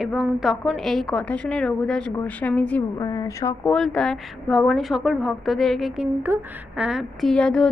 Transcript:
এবং তখন এই কথা শুনে রঘুদাস গোস্বামীজি সকল তার ভগবানের সকল ভক্তদেরকে কিন্তু।